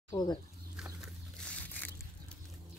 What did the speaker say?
For that.